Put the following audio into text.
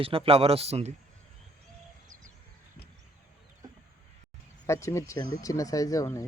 చేసిన ఫ్లవర్ వస్తుంది. పచ్చిమిర్చి అండి, చిన్న సైజే ఉన్నాయి.